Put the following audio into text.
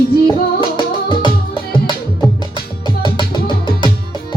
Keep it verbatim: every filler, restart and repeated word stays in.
জীবনে।